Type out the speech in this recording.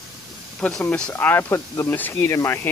I put the mesquite in my hand.